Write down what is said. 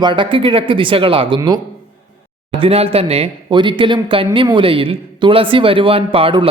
വടക്ക് കിഴക്ക് ദിശകളാകുന്നു. അതിനാൽ തന്നെ ഒരിക്കലും കന്നിമൂലയിൽ തുളസി വരുവാൻ പാടുള്ളതല്ല.